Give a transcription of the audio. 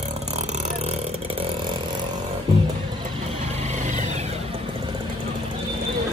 (no speech)